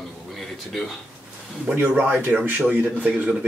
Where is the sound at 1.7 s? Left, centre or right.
Right.